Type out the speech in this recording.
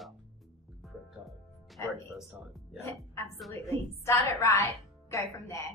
Correct time. Correct first time. Yeah. Absolutely. Start it right, go from there.